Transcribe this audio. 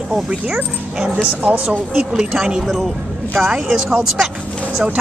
Over here, and this also equally tiny little guy is called Speck. So.